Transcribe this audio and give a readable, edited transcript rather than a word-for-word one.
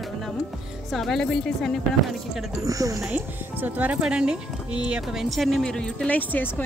ఉన్నాము. So availabilities అన్నీ కూడా మనకి ఇక్కడ దొరుకుతూ ఉన్నాయి. సో త్వరపడండి, ఈ యొక్క వెంచర్ని మీరు యూటిలైజ్ చేసుకొని.